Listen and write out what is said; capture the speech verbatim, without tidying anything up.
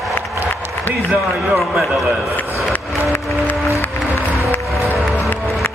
These are your medalists.